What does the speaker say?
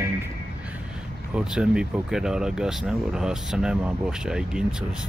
Փորձեմ մի փոքր արագացնեմ, որ հասցնեմ ամբողջ այգին ցույց։